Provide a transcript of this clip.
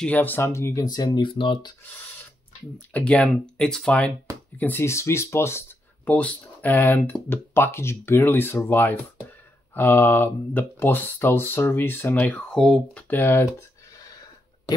You have something you can send me. If not, again, it's fine. You can see Swiss Post, and the package barely survived the postal service, and I hope that